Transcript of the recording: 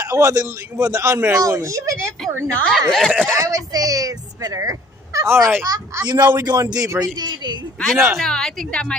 Well, the unmarried women. Even if we're not, I would say spitter. All right. You know we're going deeper. Even dating. I don't know. I think that might.